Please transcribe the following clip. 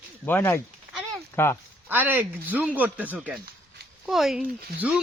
ভয় নাই, খা। আরে জুম করতেছো কেন? কই? জুম।